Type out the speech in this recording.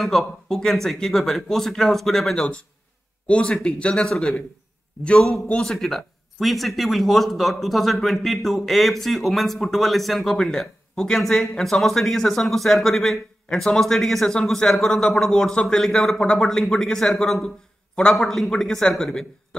Cup? Who can say? କିଏ କହିପାରିବେ କୋଉ ସିଟିଟା ହୋଷ୍ଟ କରିବା ପାଇଁ ଯାଉଛି? କୋଉ ସିଟି? ଜଲ୍ଦି ଆନ୍ସର କହିବେ। ଯୋଉ କୋଉ ସିଟିଟା? Which city will host the 2022 AFC Women's Football Asian Cup India? Who can say? And ସମସ୍ତେ ଟିକେ ସେସନ କୁ ସେୟାର କରିବେ। And ସମସ୍ତେ ଟିକେ ସେସନ କୁ ସେୟାର କରନ୍ତୁ। ଆପଣଙ୍କୁ WhatsApp, Telegram ରେ ଫଟାଫଟ ଲିଙ୍କ କୁ ଟିକେ ସେୟାର କରନ୍ତୁ। ଫଟାଫଟ ଲିଙ୍କ କୁ ଟିକେ ସେୟାର କରିବେ। ତ।